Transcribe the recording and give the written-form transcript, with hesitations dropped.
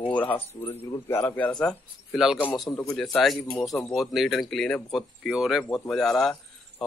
वो रहा सूरज, बिल्कुल प्यारा प्यारा सा। फिलहाल का मौसम तो कुछ ऐसा है कि मौसम बहुत neat and clean है, बहुत प्योर है, बहुत मजा आ रहा है।